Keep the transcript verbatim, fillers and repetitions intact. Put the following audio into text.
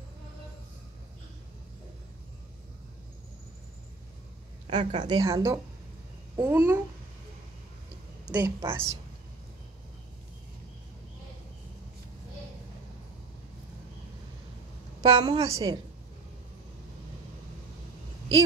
Acá, dejando uno de espacio. Vamos a hacer.